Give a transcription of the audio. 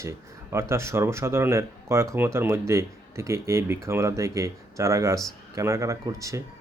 অর্থাৎ সর্বসাধারণের ক্রয় ক্ষমতার মধ্যে থেকে এই বৃক্ষমেলা থেকে চারা গাছ কেনাকাটা করছে।